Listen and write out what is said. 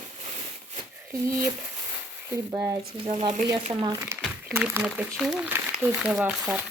Хліб, хлібець взяла, бо я сама хліб не печу. Тут взяла.